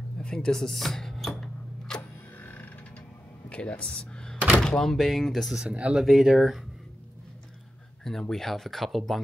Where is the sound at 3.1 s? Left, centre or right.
Left.